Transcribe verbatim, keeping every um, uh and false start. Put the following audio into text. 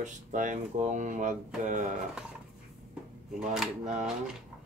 First time kong mag uh, gumamit ng.